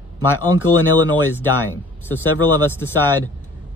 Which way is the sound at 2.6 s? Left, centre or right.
Centre.